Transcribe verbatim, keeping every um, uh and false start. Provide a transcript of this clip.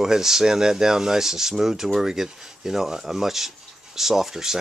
Go ahead and sand that down nice and smooth to where we get, you know, a, a much softer sound.